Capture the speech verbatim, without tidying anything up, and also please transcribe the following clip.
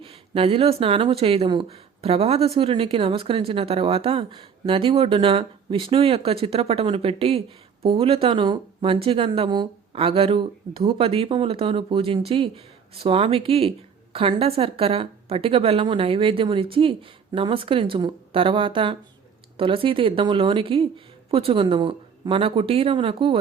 నదిలో స్నానము చేయుదము. ప్రభాత సూర్యునికి నమస్కరించిన తర్వాత నది ఒడ్డున విష్ణువు యొక్క చిత్రపటమును పెట్టి పువ్వులతోనూ మంచి గంధము, అగరు, ధూపదీపములతోనూ పూజించి స్వామికి ఖండ శర్కర, పటిక బెల్లము నైవేద్యమునిచ్చి నమస్కరించుము. తర్వాత తులసీ తీర్థములోనికి పుచ్చుకుందము. మన కుటీరమునకు.